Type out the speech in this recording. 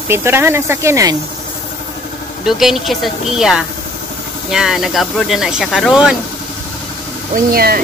Pinturahan ang sakyanan. Dugay ni siya sa Kia. Nya nag-abroad na siya karon. Unya.